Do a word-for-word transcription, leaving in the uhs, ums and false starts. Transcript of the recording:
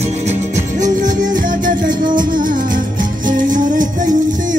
Es una mierda que te coma. Señores, tengo un tío.